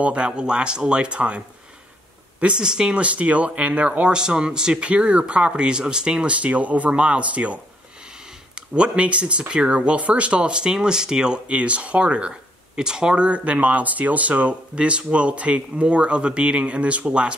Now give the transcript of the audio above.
That will last a lifetime. This is stainless steel, and there are some superior properties of stainless steel over mild steel. What makes it superior? Well, first off, stainless steel is harder. It's harder than mild steel, so this will take more of a beating and this will last.